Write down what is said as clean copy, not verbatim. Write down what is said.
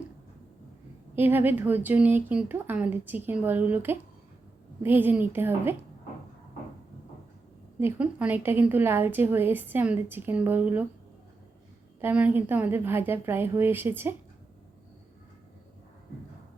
এইভাবে ধৈর্য নিয়ে কিন্তু আমাদের চিকেন বলগুলোকে ভেজে নিতে হবে। দেখুন, অনেকটা কিন্তু লালচে হয়ে এসছে আমাদের চিকেন বলগুলো, তার মানে কিন্তু আমাদের ভাজা প্রায় হয়ে এসেছে।